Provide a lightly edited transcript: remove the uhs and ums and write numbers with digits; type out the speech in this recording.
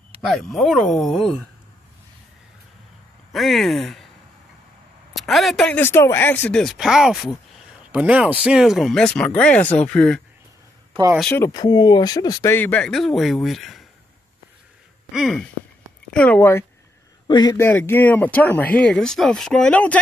Like motor oil. Man. I didn't think this stuff was actually this powerful. But now seeing it's gonna mess my grass up here. Probably should have pulled. I should have stayed back this way with it. Anyway, we hit that again. I'm gonna turn my head because this stuff scrolling. Don't take.